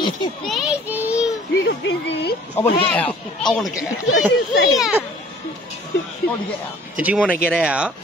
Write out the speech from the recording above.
Busy. You got busy. I want to get out. I want to get out. I want to get out. Did you want to get out?